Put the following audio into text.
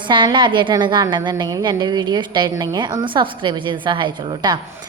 Channel ആദ്യമായിട്ടാണ് കാണുന്നതെന്നുണ്ടെങ്കിൽ എന്റെ video ഇഷ്ടമായിട്ടുണ്ടെങ്കിൽ ഒന്ന് സബ്സ്ക്രൈബ് ചെയ്ത് സഹായിച്ചോളൂ കേട്ടോ.